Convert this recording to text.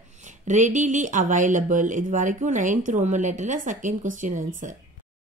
Readily available. இது வரைக்கும் 9th Roman லெட்டரில் second question answer.